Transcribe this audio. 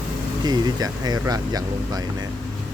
ที่ที่จะให้รากหยั่งลงไปนะ